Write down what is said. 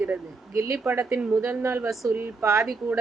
கில்லி படத்தின் முதல் நாள் வசூலில் பாதி கூட.